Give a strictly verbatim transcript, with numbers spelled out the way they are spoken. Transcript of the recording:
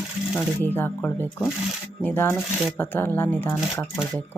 ನೋಡಿ, ಹೀಗೆ ಹಾಕ್ಕೊಳ್ಬೇಕು. ನಿಧಾನಕ್ಕೆ ಶೇಪ್ ಹತ್ರ ಎಲ್ಲ ನಿಧಾನಕ್ಕೆ ಹಾಕ್ಕೊಳ್ಬೇಕು.